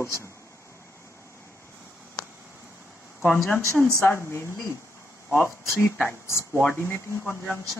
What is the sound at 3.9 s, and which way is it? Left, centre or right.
Speech, left.